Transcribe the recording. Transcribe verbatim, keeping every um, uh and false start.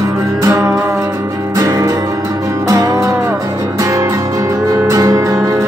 Long it all.